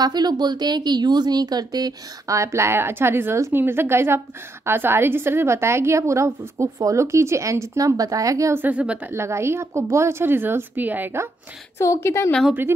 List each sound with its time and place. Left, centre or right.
0.0 s a woman's voice: right
2.3 s a woman's voice: right
8.5 s a woman's voice: centre
9.1 s a woman's voice: right
11.8 s a woman's voice: left